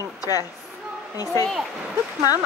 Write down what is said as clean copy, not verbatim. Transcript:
Dress. And he said, look, Mum,